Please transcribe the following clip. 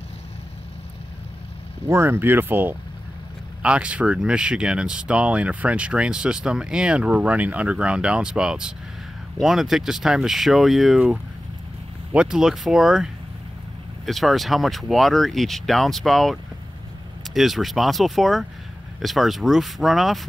We're in beautiful Oxford, Michigan, installing a French drain system, and we're running underground downspouts. Want to take this time to show you what to look for as far as how much water each downspout is responsible for, as far as roof runoff.